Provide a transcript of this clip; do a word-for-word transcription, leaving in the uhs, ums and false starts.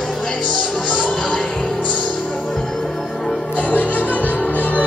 Restless nights.